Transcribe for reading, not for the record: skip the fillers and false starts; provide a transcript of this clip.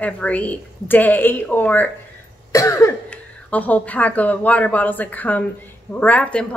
every day, or a whole pack of water bottles that come wrapped in